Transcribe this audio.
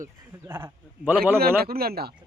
বলো বলো বলো। কোন গানটা?